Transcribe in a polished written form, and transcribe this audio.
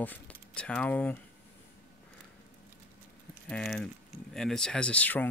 Towel, and it has a strong